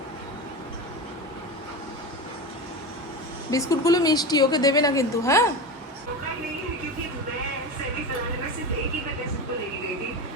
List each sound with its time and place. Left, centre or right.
3.5 s a woman's voice: centre